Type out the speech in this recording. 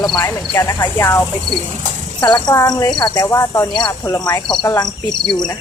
ลไม้เหมือนกันนะคะ ยาวไปถึงศาลากลางเลยค่ะ แต่ว่าตอนนี้ผลไม้เขากำลังปิดอยู่นะคะ